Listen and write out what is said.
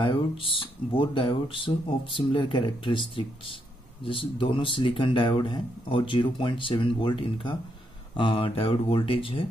Diodes, both diodes of similar characteristics, जैसे दोनों silicon diode हैं और 0.7 वोल्ट इनका डायोड वोल्टेज है।